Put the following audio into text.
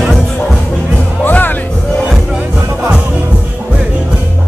Odali. Entra, entra, papá.